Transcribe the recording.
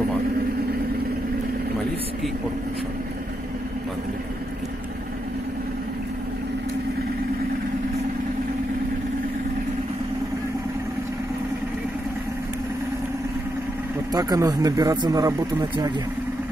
Малівський Оркуша. Ладно, не буду. Вот так оно, набираться на работу на тяге.